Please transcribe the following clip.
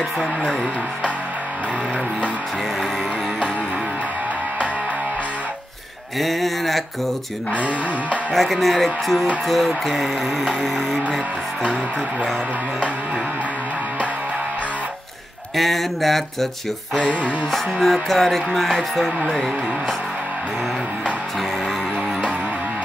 From lace, Mary Jane. And I called your name like an addict to cocaine at the started right blame. And I touch your face, narcotic mite from lace, Mary Jane.